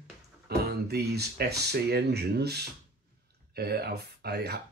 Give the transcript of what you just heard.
And these SC engines, I